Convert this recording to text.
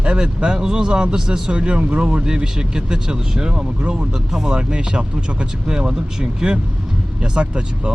Evet, ben uzun zamandır size söylüyorum, Grover diye bir şirkette çalışıyorum ama Grover'da tam olarak ne iş yaptığımı çok açıklayamadım çünkü yasak da.